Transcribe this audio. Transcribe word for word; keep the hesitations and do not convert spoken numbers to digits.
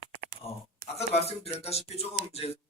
어, 아까도 말씀드렸다시피 조금 이제.